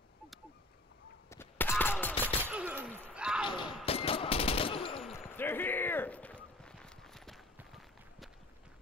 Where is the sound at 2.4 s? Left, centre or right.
Centre.